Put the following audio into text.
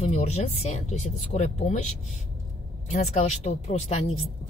Emergency, то есть это скорая помощь. И она сказала, что просто они